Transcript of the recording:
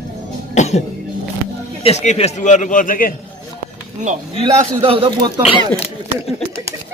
यसकै Facebook गर्नुपर्छ के? ल गिलास हुँदा हुँदा बोतल।